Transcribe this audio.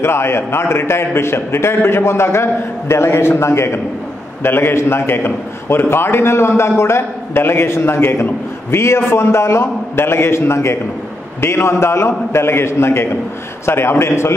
ஆயர், not retired bishop. Retired bishop வந்தாக்க டெலகேஷன் தான் கேட்கணும், டெலகேஷன் தான் கேட்கணும். ஒரு கார்டினல் வந்தால் கூட டெலகேஷன் தான் கேட்கணும். விஎஃப் வந்தாலும் டெலகேஷன் தான் கேட்கணும். டீன் வந்தாலும் டெலகேஷன் தான் கேட்கணும். சரி அப்படின்னு சொல்லி.